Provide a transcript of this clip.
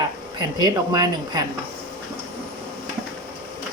แผ่น test ออกมา 1 แผ่น